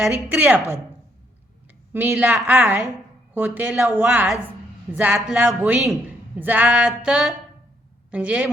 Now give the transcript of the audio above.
क्रियापद. मीला आय, होतेला वाज, जातला गोईंग, जात म्हणजे.